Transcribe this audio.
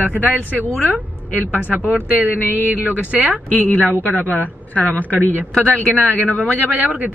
Tarjeta del seguro, el pasaporte, DNI, lo que sea, y la boca tapada, o sea, la mascarilla. Total, que nada, que nos vemos ya para allá porque